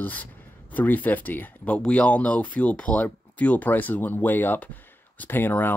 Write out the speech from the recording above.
$350. But we all know fuel prices went way up. I was paying around